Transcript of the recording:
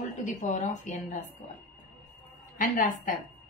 To the power of n రాసుకోవాలి అని రాస్తారు.